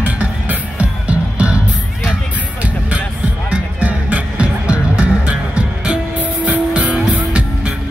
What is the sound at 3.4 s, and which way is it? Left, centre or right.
Music, right.